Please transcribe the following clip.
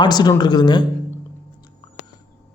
Set ஒன்று இருக்குதுங்க.